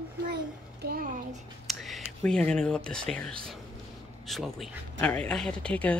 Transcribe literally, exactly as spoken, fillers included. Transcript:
My bed. We are gonna go up the stairs slowly. All right, I had to take a